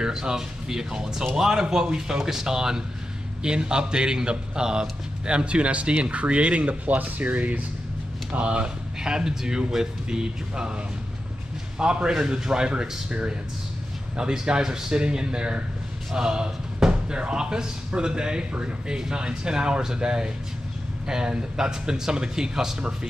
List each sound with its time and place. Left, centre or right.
0.1 s a man's voice: centre
11.8 s a man's voice: right
14.1 s a man's voice: right
16.2 s music: centre
17.2 s a man's voice: right